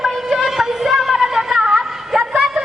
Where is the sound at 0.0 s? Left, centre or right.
Centre.